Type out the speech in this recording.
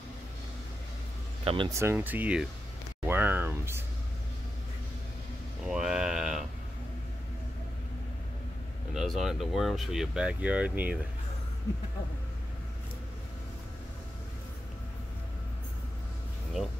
Coming soon to you. Worms. Wow. And those aren't the worms for your backyard neither. No. Nope.